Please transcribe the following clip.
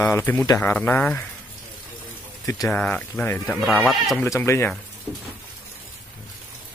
Lebih mudah karena tidak gimana ya, tidak merawat cemple-cemplenya.